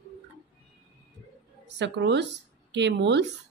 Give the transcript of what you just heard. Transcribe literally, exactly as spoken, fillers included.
Sucrose के moles.